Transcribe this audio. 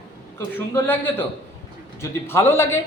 খুব সুন্দর লাগছে তো? যদি ভালো লাগে।